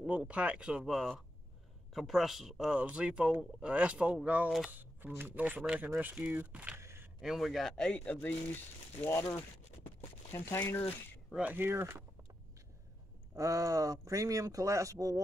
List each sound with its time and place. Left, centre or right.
0.0 s speech: centre
0.8 s speech: centre
2.7 s speech: centre
6.8 s a sound: right
7.2 s speech: centre
7.8 s speech: left
10.3 s speech: left
11.4 s speech: right
13.4 s speech: right